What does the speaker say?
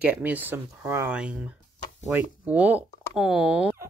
Get me some Prime. Wait, what? Oh.